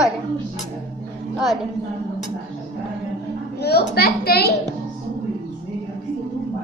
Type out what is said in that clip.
Olha. Olha. No meu pé tem.